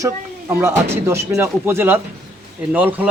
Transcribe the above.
আমরা আছি দশমিনা উপজেলার এই নলখোলা।